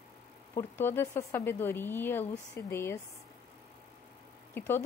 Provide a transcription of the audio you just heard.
Por toda essa sabedoria, lucidez, que todo